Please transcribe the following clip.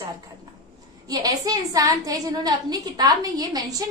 करना। ये ऐसे इंसान थे जिन्होंने अपनी किताब में ये मेंशन